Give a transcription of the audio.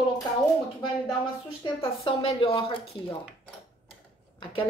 Colocar uma que vai me dar uma sustentação melhor aqui, ó. Aquela